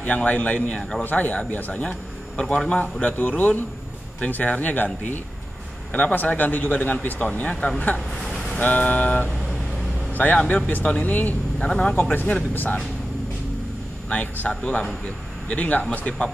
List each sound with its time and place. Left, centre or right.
0.0 s speech: left
0.7 s a man's voice: centre
1.0 s a man's voice: left
11.6 s speech: left
11.9 s a man's voice: left
14.0 s a man's voice: left
14.5 s speech: left